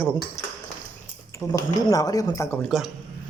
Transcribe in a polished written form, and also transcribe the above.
ครับผม ผมบอกลืมหนาวอันนี้ผมตั้งก่อนดีกว่า